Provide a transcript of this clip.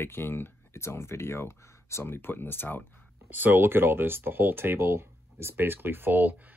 Making its own video, so I'm gonna be putting this out. So look at all this. The whole table is basically full.